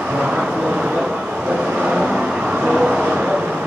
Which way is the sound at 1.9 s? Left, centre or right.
Centre.